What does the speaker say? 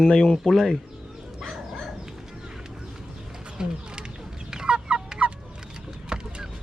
Na yung pula eh.